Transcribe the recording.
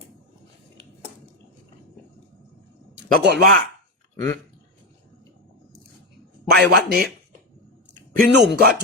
ปรากฏว่า ไปวัดนี้ พี่หนุ่มก็